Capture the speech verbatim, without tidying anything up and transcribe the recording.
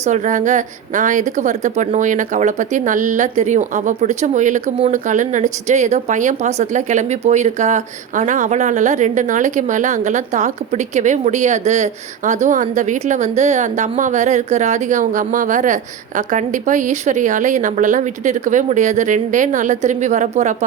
சொல்கிறாங்க, நான் எதுக்கு வருத்தப்படணும், எனக்கு அவளை பற்றி நல்லா தெரியும். அவள் பிடிச்ச முயலுக்கு மூணு காலுன்னு நினச்சிட்டு ஏதோ பையன் பாசத்தில் கிளம்பி போயிருக்கா. ஆனால் அவளாலலாம் ரெண்டு நாளைக்கு மேலே அங்கெல்லாம் தாக்கு பிடிக்கவே முடியாது. அதுவும் அந்த வீட்டில் வந்து அந்த அம்மா வேற இருக்கு, ராதிகா அவங்க அம்மா வேற. கண்டிப்பாக ஈஸ்வரியால் நம்மளெல்லாம் விட்டுட்டு இருக்கவே முடியாது. ரெண்டே நாளில் திரும்பி வரப்போறா.